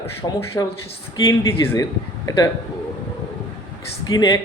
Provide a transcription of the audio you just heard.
সমস্যা হচ্ছে স্কিন ডিজিজের, একটা স্কিনে।